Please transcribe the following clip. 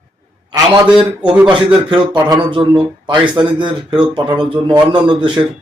আমাদের অভিবাসীদের ফেরত পাঠানোর জন্য, পাকিস্তানিদের ফেরত পাঠানোর জন্য, অন্যান্য দেশের।